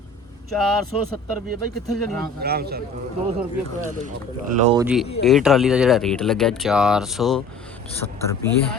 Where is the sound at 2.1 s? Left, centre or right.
Centre.